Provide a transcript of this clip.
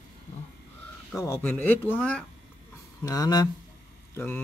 Có bột thì nó ít quá nè anh em, chừng.